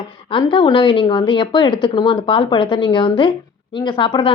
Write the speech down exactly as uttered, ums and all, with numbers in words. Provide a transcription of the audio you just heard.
அந்த உணவை நீங்கள் வந்து எப்போ எடுத்துக்கணுமோ அந்த பால் பழத்தை நீங்கள் வந்து நீங்கள் சாப்பிட்றதா.